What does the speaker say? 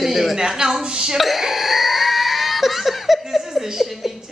Do it. Now I'm shimmying. This is the shimmy.